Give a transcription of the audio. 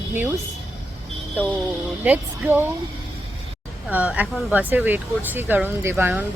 News. তো let's go. এখন বাসে ওয়েট করছি, কারণ দেবায়ন।